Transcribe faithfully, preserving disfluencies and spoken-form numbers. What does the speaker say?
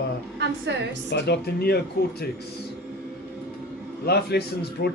I'm first. By Doctor Neocortex. Life lessons brought.